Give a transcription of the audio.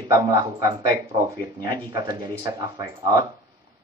Kita melakukan take profitnya jika terjadi setup fake out.